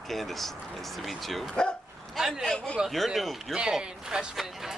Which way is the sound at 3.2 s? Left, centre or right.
Centre.